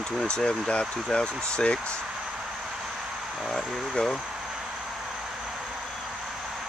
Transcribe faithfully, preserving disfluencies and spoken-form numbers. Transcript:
twenty-seven died two thousand six. All right, here we go.